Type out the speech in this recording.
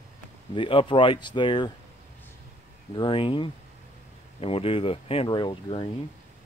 The uprights there green, and we'll do the handrails green.